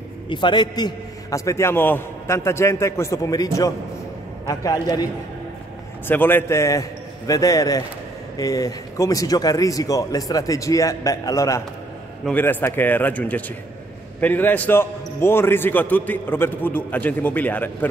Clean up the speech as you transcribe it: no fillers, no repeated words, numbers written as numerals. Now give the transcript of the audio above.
I faretti, aspettiamo tanta gente questo pomeriggio a Cagliari. Se volete vedere come si gioca a Risiko, le strategie, beh, allora non vi resta che raggiungerci. Per il resto, buon Risiko a tutti. Roberto Puddu, agente immobiliare per